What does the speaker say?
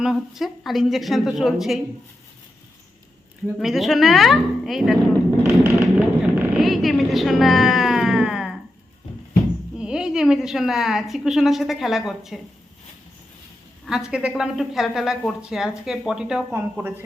হচ্ছে আর ইঞ্জেকশন তো চলছেই। মেজো সোনা, এই দেখো, এই যে মেজো সোনা, এই যে মেজো সোনা চিকু সোনার সাথে খেলা করছে। আজকে দেখলাম একটু খেলা টেলা করছে, আজকে পটিটাও কম করেছে।